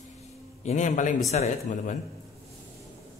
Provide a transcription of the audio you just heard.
Ini yang paling besar ya teman-teman.